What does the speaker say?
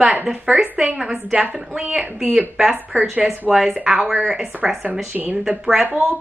But the first thing that was definitely the best purchase was our espresso machine, the Breville